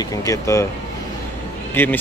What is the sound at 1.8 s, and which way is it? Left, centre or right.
Speech, centre.